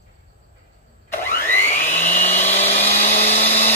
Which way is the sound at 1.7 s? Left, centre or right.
Left.